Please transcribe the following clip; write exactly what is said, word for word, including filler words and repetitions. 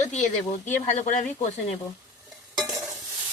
দিয়ে দেবো, দিয়ে ভালো করে আমি কষে নেব।